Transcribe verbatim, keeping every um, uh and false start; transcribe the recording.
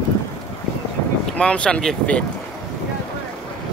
Mom's trying to get fit.